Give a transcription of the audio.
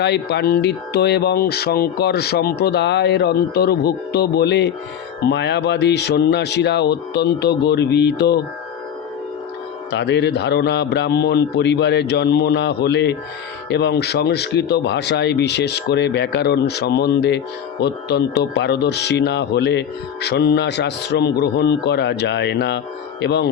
পাণ্ডিত্য এবং শঙ্কর সম্প্রদায়ের অন্তর্ভুক্ত বলে মায়াবাদী সন্ন্যাসীরা অত্যন্ত গর্বিত। তাদের ধারণা, ব্রাহ্মণ পরিবারে জন্ম না হলে এবং সংস্কৃত ভাষায় বিশেষ করে ব্যাকরণ সম্বন্ধে অত্যন্ত পারদর্শী না হলে সন্ন্যাস আশ্রম গ্রহণ করা যায় না এবং।